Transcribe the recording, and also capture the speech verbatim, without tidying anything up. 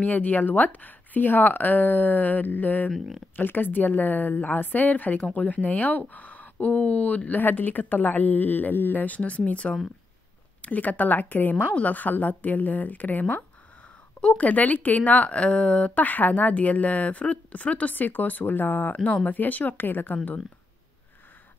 ديال الواط. فيها آه الكاس ديال العصير بحال اللي كنقولوا حنايا، وهذا اللي كطلع شنو سميتو اللي كطلع كريمة ولا الخلاط ديال الكريمة. وكذلك كاينه آه، طحانه ديال frutos secos ولا non ما فيهاش وقيله كنظن.